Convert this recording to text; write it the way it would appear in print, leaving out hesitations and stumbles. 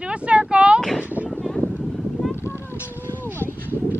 Do a circle.